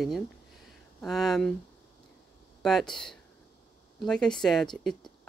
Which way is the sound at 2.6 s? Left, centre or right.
Centre.